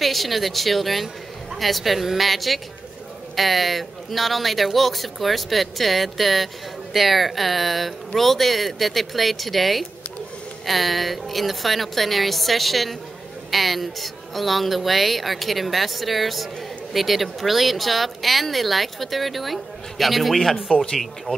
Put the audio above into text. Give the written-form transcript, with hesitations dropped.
Participation of the children has been magic. Not only their walks, of course, but their role that they played today in the final plenary session and along the way, our kid ambassadors, they did a brilliant job and they liked what they were doing. Yeah, I mean, we had 40 odd.